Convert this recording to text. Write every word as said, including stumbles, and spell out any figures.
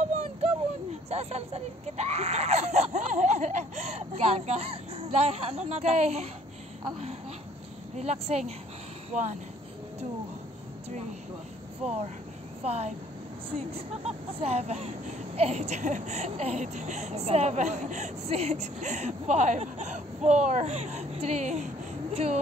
Come on, come on. Sasalsalin kita. Gaga. Lang, ano na Okay. Relaxing. One, two, three, four, five, six, seven, eight, eight, seven, six, five, four, three, two.